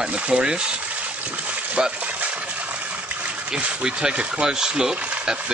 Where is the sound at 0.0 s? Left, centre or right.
Right.